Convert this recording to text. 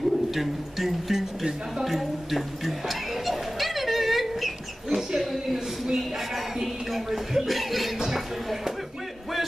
Ding, ding, ding, ding, ding, ding, ding. We chilling in the suite. I got Biggie on repeat. Where's